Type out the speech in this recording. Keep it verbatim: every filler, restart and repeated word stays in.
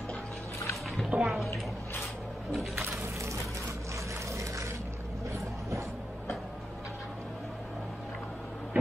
Granice.